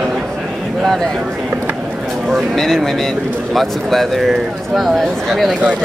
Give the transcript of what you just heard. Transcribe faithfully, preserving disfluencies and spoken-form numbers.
Love it. For men and women, lots of leather. As well, it's really gorgeous.